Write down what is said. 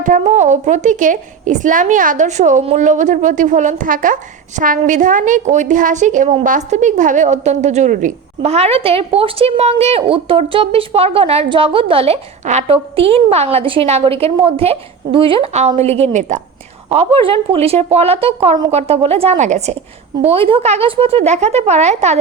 কাঠামো ও প্রতীকে ইসলামী আদর্শ ও মূল্যবোধের প্রতিফলন থাকা সাংবিধানিক, ঐতিহাসিক এবং বাস্তবিকভাবে অত্যন্ত জরুরি। ভারতের পশ্চিমবঙ্গের উত্তর 24 পরগনার জগদ্দলে আটক 3 বাংলাদেশি নাগরিকের মধ্যে 2 জন আওয়ামী লীগের নেতা, অপরজন পুলিশের পলাতক কর্মকর্তা বলে জানা গেছে। বৈধ কাগজপত্র দেখাতে পারায় তাদের।